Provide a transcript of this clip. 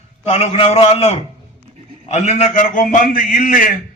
ತಾಲೂಕಿನವರು ಅಲ್ಲವರು. ಅಲ್ಲಿಂದ ಕರ್ಕೊಂಡ್ಬಂದು ಇಲ್ಲಿ.